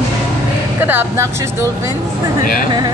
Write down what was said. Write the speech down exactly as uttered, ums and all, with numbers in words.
Look at the obnoxious dolphins. Yeah.